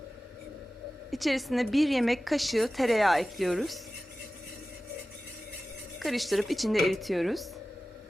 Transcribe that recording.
İçerisine 1 yemek kaşığı tereyağı ekliyoruz. Karıştırıp içinde eritiyoruz.